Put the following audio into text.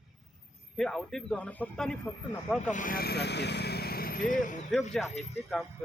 हे औद्योगिक धोरण फक्त आणि फक्त नफा कमवण्यासाठीच हे उद्योग जे आहेत ते काम.